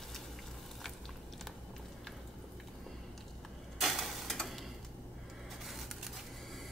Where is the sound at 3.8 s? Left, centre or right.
Centre.